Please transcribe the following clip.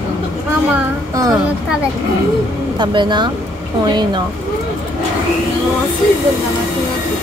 ママ、この食べて。食べな。もういいの。もう水分がなくなって。